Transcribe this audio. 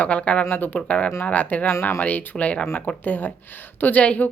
সকালকার রান্না, দুপুরকার রান্না, রাতের রান্না আমার এই চুলায় রান্না করতে হয়। তো যাই হোক।